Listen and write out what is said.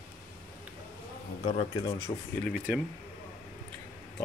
نجرب كده ونشوف إيه اللي بيتم.